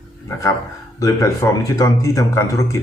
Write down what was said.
นะครับ โดยแพลตฟอร์มดิจิตอลที่ทำการธุรกิจ